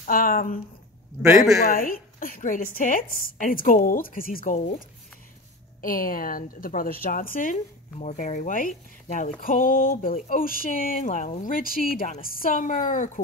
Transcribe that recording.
Baby. Barry White, Greatest Hits, and it's gold because he's gold. And the Brothers Johnson, more Barry White, Natalie Cole, Billy Ocean, Lionel Richie, Donna Summer, Kool.